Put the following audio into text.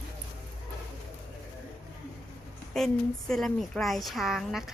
เป็นเซรามิกลายช้างนะคะ